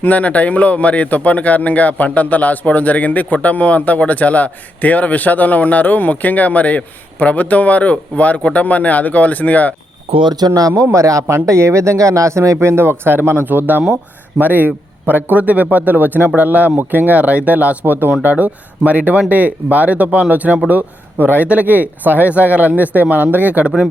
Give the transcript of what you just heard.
ఉందన్న టైంలో మరి తుఫాను కారణంగా పంట అంతా లాసిపోవడం జరిగింది. కుటుంబం అంతా కూడా చాలా తీవ్ర విషాదంలో ఉన్నారు. ముఖ్యంగా మరి ప్రభుత్వం వారు వారి కుటుంబాన్ని ఆదుకోవాల్సిందిగా కోరుచున్నాము. మరి ఆ పంట ఏ విధంగా నాశనం అయిపోయిందో ఒకసారి మనం చూద్దాము. మరి ప్రకృతి విపత్తులు వచ్చినప్పుడల్లా ముఖ్యంగా రైతే లాసిపోతూ ఉంటాడు. మరి ఇటువంటి భారీ తుఫాన్లు వచ్చినప్పుడు రైతులకి సహాయ సహకారాలు అందిస్తే మనందరికీ కడుపు.